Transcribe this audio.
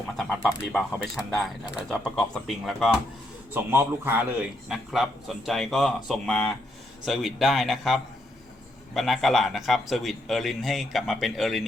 มันสามารถปรับ rebound compression ได้แล้วเราจะประกอบสปริงแล้วก็ส่งมอบลูกค้าเลยนะครับ สนใจก็ส่งมา service ได้นะครับ บรรณากลาดนะครับ service Öhlins ให้กลับมาเป็น Öhlins.